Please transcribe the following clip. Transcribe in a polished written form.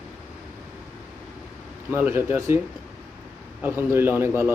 মালয়েশিয়াতে আছি, আলহামদুলিল্লাহ অনেক ভালো।